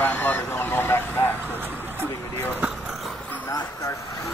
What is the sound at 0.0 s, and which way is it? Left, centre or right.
Vehicle, left.